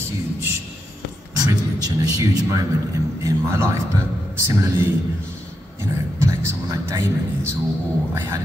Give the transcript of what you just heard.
Huge privilege and a huge moment in my life. But similarly, you know, playing someone like Damon is, or I had